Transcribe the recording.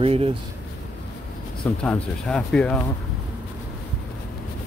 Sometimes there's happy hour.